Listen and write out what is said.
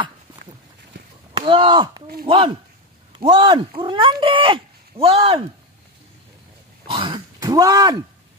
Wah, one. One. Kurnande. One. One.